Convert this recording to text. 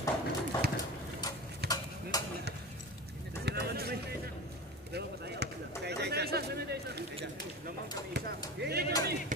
Lamang kami isa.